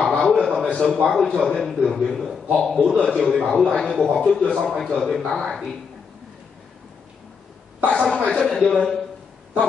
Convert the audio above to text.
Bảo là ôi là tầm này sớm quá, tôi chờ thêm nửa tiếng nữa. Họp 4 giờ chiều thì bảo ôi anh ơi, cuộc họp trước chưa xong, anh chờ thêm nán lại tí. Tại sao chúng mày chấp nhận điều đấy?